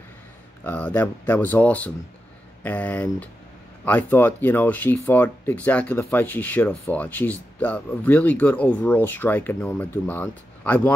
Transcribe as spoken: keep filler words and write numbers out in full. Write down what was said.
Uh, that that was awesome. And I thought, you know, she fought exactly the fight she should have fought. She's a really good overall striker, Norma Dumont. I want.